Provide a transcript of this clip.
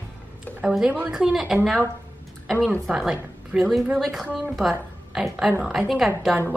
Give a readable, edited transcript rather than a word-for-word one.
I was able to clean it, and now, I mean, it's not like really, really clean, but I don't know. I think I've done